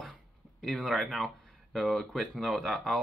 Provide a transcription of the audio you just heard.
Even right now, quick note,